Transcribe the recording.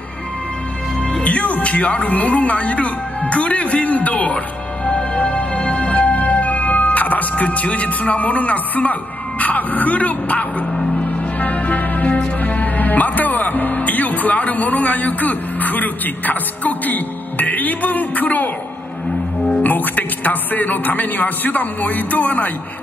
勇気ある者がいるグリフィンドール。正しく忠実な者が住まうハッフルパフ。または意欲ある者が行く古き賢きレイブンクロー。目的達成のためには手段も厭わない。